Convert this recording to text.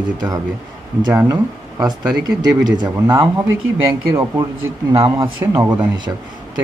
যেতে হবে। জানু 5 তারিখে ডেবিটে যাব। নাম হবে কি ব্যাংকের অপর যে নাম আছে নগদান হিসাব। তো।